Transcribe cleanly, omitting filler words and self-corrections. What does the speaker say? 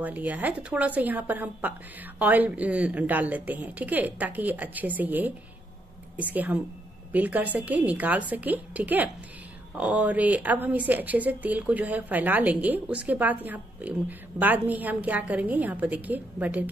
लिया है, तो थोड़ा सा यहाँ पर हम ऑयल डाल लेते हैं, ठीक है, ताकि ये अच्छे से ये इसके हम पील कर सके, निकाल सके, ठीक है। और अब हम इसे अच्छे से तेल को जो है फैला लेंगे। उसके बाद यहाँ बाद में हम क्या करेंगे, यहाँ पर देखिए बटर।